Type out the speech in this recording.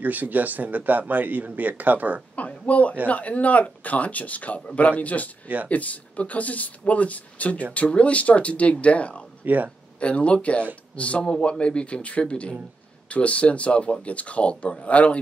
You're suggesting that that might even be a cover. Right. Well, not conscious cover, but I mean, just it's because it's to really start to dig down and look at some of what may be contributing to a sense of what gets called burnout. I don't